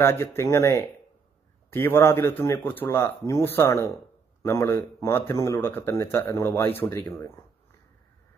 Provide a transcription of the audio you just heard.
രാജ്യത്തെങ്ങനെ തീവ്രവാദികളെത്തുന്നതിനെക്കുറിച്ചുള്ള ന്യൂസാണ് നമ്മൾ മാധ്യമങ്ങളിലൂടെയൊക്കെ തന്നെ നമ്മൾ വായിച്ചുകൊണ്ടിരിക്കുന്നത്.